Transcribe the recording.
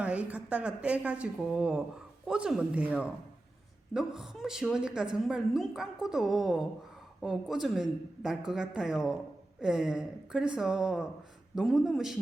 갖다가 떼가지고 꽂으면 돼요. 너무 쉬우니까 정말 눈 감고도 꽂으면 날 것 같아요. 예, 그래서 너무너무.